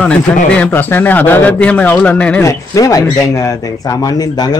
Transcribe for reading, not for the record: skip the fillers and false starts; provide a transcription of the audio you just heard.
නැත්නම් ඉතින් එහෙම ප්‍රශ්නයක් නෑ, හදාගද්දි එහෙම අවුලක් නෑ නේද? මෙහෙමයි. දැන් සාමාන්‍යයෙන් දඟ.